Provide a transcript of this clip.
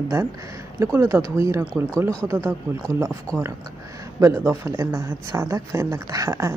جدا لكل تطويرك ولكل خططك ولكل أفكارك، بالإضافة لأنها هتساعدك في أنك تحقق.